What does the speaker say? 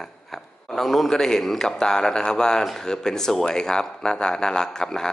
ครับน้องนุ่นก็ได้เห็นกับตาแล้วนะครับ ว่าเธอเป็นสวยครับ หน้าตาน่ารักครับนะฮะ